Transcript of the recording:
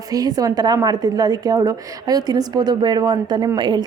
Face ಒಂಥರ ಮಾಡ್ತಿದ್ಲು. ಅದಕ್ಕೆ ಅವಳು ಅಯ್ಯೋ ತಿನ್ನಿಸ್ಬೋದು ಬೇಡವೋ ಅಂತಲೇ.